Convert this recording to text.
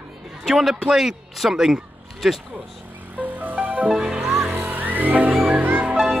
Do you want to play something? Just. Of course.